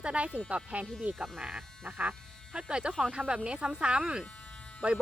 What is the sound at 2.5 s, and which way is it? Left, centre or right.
Speech, right.